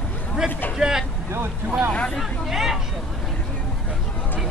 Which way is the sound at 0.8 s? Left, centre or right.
Centre.